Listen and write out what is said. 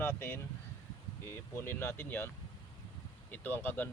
Natin, iipunin natin yan. Ito ang kagandahan.